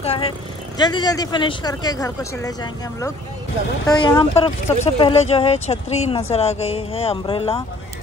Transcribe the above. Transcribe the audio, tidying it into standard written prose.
है। जल्दी जल्दी फिनिश करके घर को चले जाएंगे हम लोग। तो यहाँ पर सबसे पहले जो है छतरी नज़र आ गई है, अम्ब्रेला।